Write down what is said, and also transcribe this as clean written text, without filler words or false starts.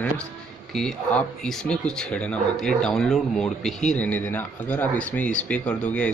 Friends कि आप इसमें कुछ छेड़ना मत, ये डाउनलोड मोड पे ही रहने देना। अगर आप इसमें इस पे कर दोगे।